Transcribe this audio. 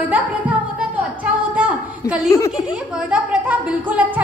पर्दा प्रथा होता तो अच्छा होता, कलयुग के लिए पर्दा प्रथा बिल्कुल अच्छा।